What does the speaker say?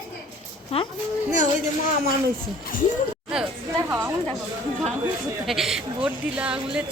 হ্যাঁ। না, ওই যে মা মানুষ। দেখো আঙুল, দেখো আঙুল কোথায় ভোট দিল আঙুলের।